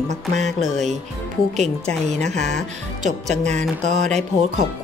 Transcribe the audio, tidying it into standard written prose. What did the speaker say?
มากๆเลย ผู้เก่งใจนะคะ จบจากงานก็ได้โพสต์ขอบ